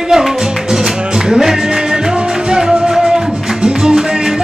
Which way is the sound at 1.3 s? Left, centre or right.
Centre.